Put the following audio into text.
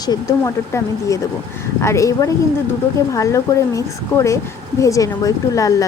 সেদ্ধ মটরটা আমি দিয়ে দেবো। আর এবারে কিন্তু দুটোকে ভালো করে মিক্স করে ভেজে নেবো একটু লাল লাল।